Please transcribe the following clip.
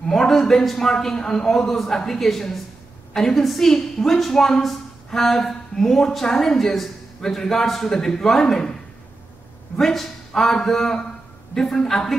Model benchmarking on all those applications, and you can see which ones have more challenges with regards to the deployment, which are the different applications.